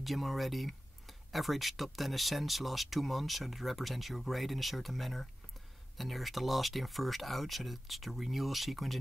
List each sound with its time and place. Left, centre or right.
0.0 s speech: centre